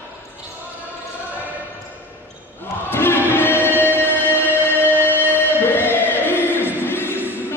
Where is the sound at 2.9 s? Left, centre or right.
Left.